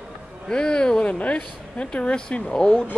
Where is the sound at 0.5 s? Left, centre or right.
Centre.